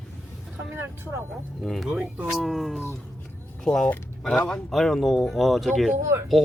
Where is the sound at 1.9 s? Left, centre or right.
Centre.